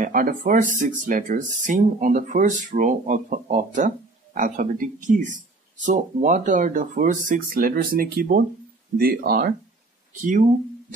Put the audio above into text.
Are the first six letters seen on the first row of the alphabetic keys. So what are the first six letters in a keyboard? They are Q,